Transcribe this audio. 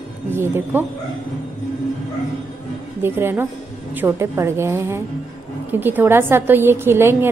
ये देखो, दिख रहे हैं ना, छोटे पड़ गए हैं क्योंकि थोड़ा सा तो ये खिलेंगे।